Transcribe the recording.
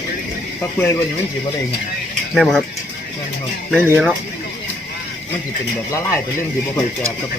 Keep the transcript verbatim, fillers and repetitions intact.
ถ้าเปื่อยกว่านี้มันสิบ่ได้ไง แม่นบ่ครับ แม่นครับ แม่นเหลียเนาะ มันสิเป็นแบบละลายไปเรื่องที่บ่ค่อยแซ่บครับ